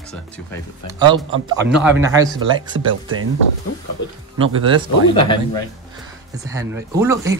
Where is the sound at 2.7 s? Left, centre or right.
Right.